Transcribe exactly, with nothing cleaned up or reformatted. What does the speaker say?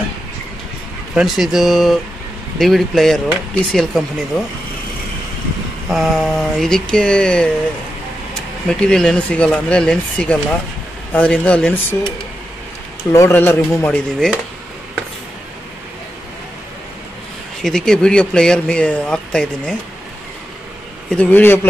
Friends, ಇದು D V D player T C L ಕಂಪ್ನಿದು. ಇದಕ್ಕೆ ಮೆಟೀರಿಯಲ್ ಏನೂ ಸಿಗಲ್ಲ, ಅಂದರೆ ಲೆನ್ಸ್ ಸಿಗಲ್ಲ. ಆದ್ದರಿಂದ ಲೆನ್ಸು ಲೋಡ್ರೆಲ್ಲ ರಿಮೂವ್ ಮಾಡಿದ್ದೀವಿ. ಇದಕ್ಕೆ ವಿಡಿಯೋ ಪ್ಲೇಯರ್ ಮೀ ಹಾಕ್ತಾಯಿದ್ದೀನಿ. ಇದು ವಿಡಿಯೋ ಪ್ಲೇ.